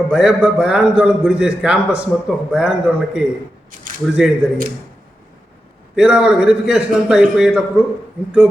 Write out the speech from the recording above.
భయాందోళనకు గురి చేసి క్యాంపస్ మొత్తం ఒక భయాందోళనకి గురి చేయడం జరిగింది. తీరా వాళ్ళ వెరిఫికేషన్ అంతా అయిపోయేటప్పుడు ఇంట్లో.